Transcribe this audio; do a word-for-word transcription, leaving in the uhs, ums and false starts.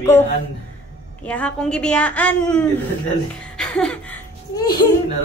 Ko. Yaha kong gibiyaan.